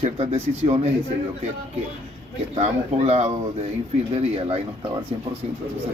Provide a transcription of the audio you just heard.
Ciertas decisiones y se vio que estábamos poblados de infielder y el no estaba al 100%, entonces.